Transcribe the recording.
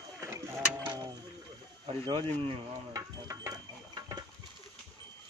Ari jo dim ni ma.